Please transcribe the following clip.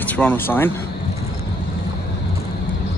Toronto sign.